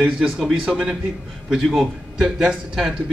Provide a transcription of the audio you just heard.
There's just going to be so many people. But that's the time to be.